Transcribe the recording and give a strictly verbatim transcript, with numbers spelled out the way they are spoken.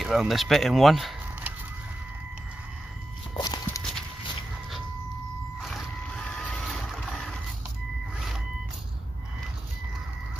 Get round this bit in one.